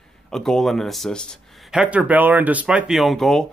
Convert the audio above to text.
A goal and an assist. Hector Bellerin, despite the own goal,